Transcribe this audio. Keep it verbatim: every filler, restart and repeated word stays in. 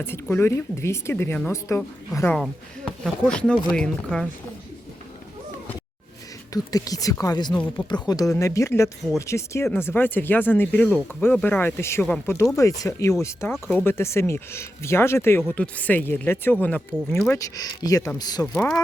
Кольорів, двісті дев'яносто грам. Також новинка. Тут такі цікаві знову поприходили набір для творчості, називається в'язаний брілок. Ви обираєте, що вам подобається, і ось так робите самі. В'яжете його, тут все є. Для цього наповнювач, є там сова.